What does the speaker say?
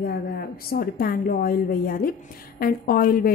ప్యాన్లో ఆయిల్ వేయాలి. And oil